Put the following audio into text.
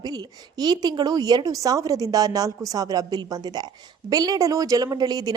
Bill ಈ ತಿಂಗಳು 2,000ದಿಂದ 4,000 bill ಬಂದಿದೆ. ಬಿಲ್ ನೀಡಲು ಜಲಮಂಡಳಿ ದಿನ.